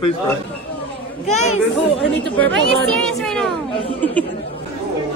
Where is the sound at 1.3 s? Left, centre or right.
Left.